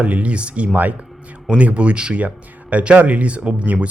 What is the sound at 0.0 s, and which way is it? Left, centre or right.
Speech, right.